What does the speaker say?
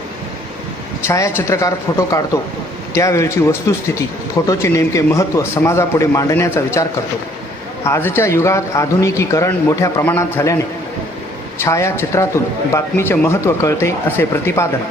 छायाचित्रकार फोटो काढतो त्यावेळची वस्तुस्थिती, फोटोचे नेमके महत्त्व समाजापुढे मांडण्याचा विचार करतो. आजच्या युगात आधुनिकीकरण मोठ्या प्रमाणात झाल्याने छायाचित्रातून बातमीचे महत्त्व कळते, असे प्रतिपादन.